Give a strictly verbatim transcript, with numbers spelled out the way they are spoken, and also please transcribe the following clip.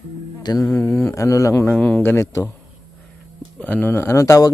Then, ano lang ng ganito. Ano na, anong tawag?